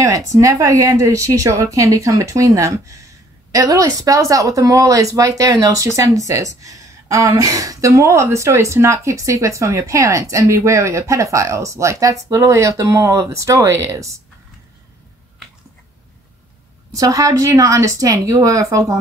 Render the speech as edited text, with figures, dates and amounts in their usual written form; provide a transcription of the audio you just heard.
Parents. Never again did a t-shirt or candy come between them. It literally spells out what the moral is right there in those two sentences. The moral of the story is to not keep secrets from your parents and be wary of pedophiles. Like, that's literally what the moral of the story is. So how did you not understand? You were a focal